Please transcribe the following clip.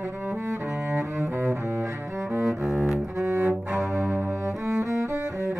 (no speech)